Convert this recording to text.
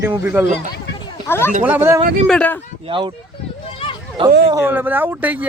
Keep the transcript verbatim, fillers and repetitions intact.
Team ઊભી કરી લો. ઓલા બધા એમાં કેમ બેઠા? આઉટ. ઓહો, ઓલા બધા આઉટ થઈ ગયા.